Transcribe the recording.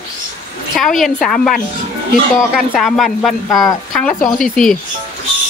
เช้าเย็น3 วัน ติดต่อกัน3 วันครั้งละ2 ซีซี